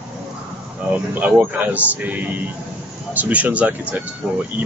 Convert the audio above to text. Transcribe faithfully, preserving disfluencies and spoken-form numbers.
Um, I work as a solutions architect for E.